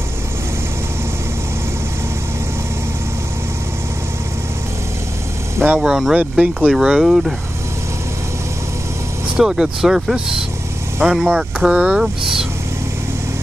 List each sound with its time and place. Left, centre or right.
5.8 s speech: centre
6.3 s speech: centre
9.4 s speech: centre